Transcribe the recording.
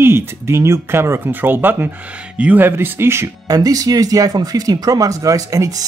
The new camera control button, you have this issue. And this here is the iPhone 15 Pro Max, guys, and it